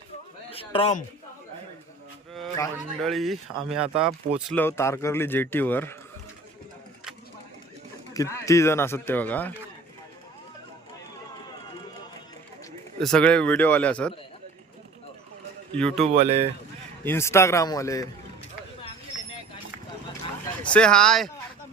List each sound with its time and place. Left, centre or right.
0.5 s a man's voice: centre
2.3 s speech: centre
8.1 s speech: centre
13.0 s speech: centre
15.7 s speech: centre
16.1 s speech: right
17.0 s speech: centre
20.7 s speech: centre